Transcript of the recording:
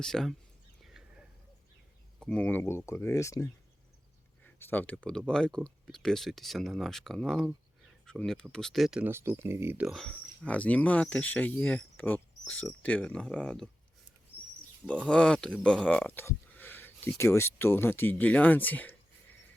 Кому воно було корисне, ставте вподобайку, підписуйтеся на наш канал, щоб не пропустити наступне відео. А знімати ще є про сорти винограду багато і багато. Тільки ось тут на тій ділянці.